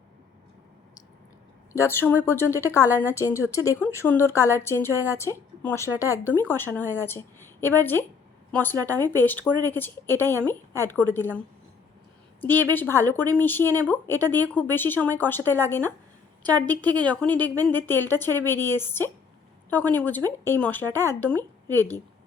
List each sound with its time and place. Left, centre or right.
1.7 s a woman's voice: centre
12.4 s a woman's voice: centre
16.6 s speech: centre
17.1 s speech: centre
17.5 s speech: centre
17.7 s a woman's voice: centre